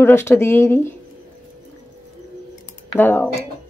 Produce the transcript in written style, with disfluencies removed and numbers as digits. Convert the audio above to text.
রসটা দিয়েই দিই, দাঁড়াও।